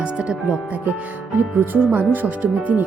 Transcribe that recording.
রাস্তাটা ব্লক থাকে, মানে প্রচুর মানুষ অষ্টমীর দিন।